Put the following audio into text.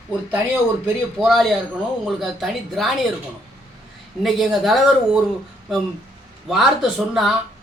ஒரு தனியாக ஒரு பெரிய போராளியாக இருக்கணும். உங்களுக்கு அது தனி திராணி இருக்கணும். இன்றைக்கி எங்கள் தலைவர் ஒரு வார்த்தை சொன்னால்.